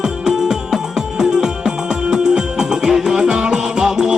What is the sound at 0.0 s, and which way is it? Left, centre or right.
Music, centre.